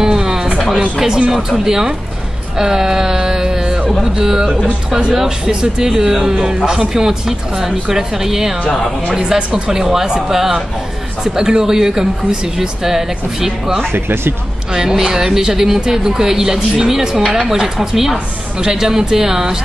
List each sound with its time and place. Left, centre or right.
0.0 s a sound: centre
0.9 s a woman's voice: centre
2.6 s a sound: centre
4.0 s a woman's voice: centre
13.9 s speech: right
14.7 s a woman's voice: centre
18.1 s a woman's voice: centre